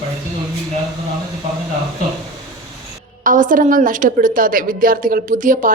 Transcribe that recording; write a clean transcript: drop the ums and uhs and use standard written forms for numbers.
പഠിച്ചു തോൽവില്ല എന്നതാണ് ഇത് പറഞ്ഞതിന്റെ അർത്ഥം. അവസരങ്ങൾ നഷ്ടപ്പെടുത്താതെ വിദ്യാർത്ഥികൾ പുതിയ.